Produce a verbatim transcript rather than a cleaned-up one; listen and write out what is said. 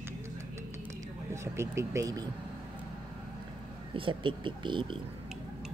He's a big, big baby. He's a big, big baby.